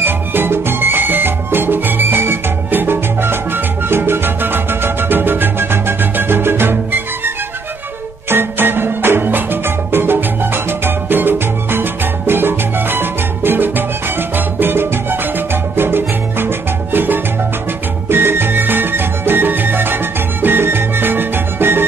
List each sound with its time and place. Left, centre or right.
0.0 s music: right
11.1 s salsa music: right
14.3 s music: right